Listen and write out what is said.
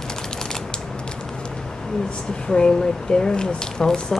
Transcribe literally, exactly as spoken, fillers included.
It's the frame right there. It has Elsa.